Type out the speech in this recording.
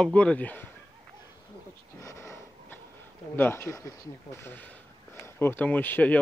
В городе. Ну, почти. Там Да. еще четверти не хватает. Поэтому еще я.